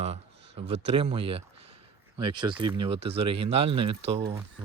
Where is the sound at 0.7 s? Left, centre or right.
Centre.